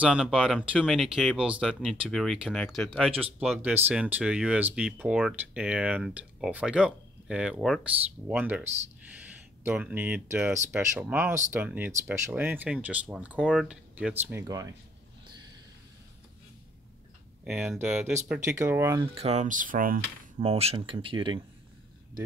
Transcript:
On the bottom, too many cables that need to be reconnected. I just plug this into a USB port and off I go. It works wonders. Don't need a special mouse, don't need special anything, just one cord gets me going. And this particular one comes from Motion Computing.